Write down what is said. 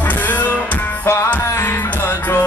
Will find the door.